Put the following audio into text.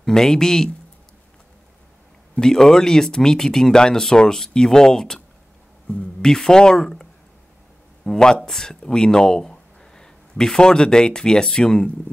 Maybe the earliest meat-eating dinosaurs evolved before what we know, before the date we assume.